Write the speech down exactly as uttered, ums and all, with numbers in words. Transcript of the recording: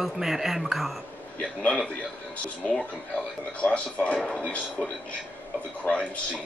Both mad and macabre. Yet none of the evidence was more compelling than the classified police footage of the crime scene.